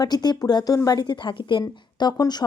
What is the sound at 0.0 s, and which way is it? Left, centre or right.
A woman's voice, left.